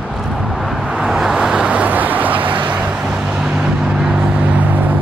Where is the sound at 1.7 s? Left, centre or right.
Right.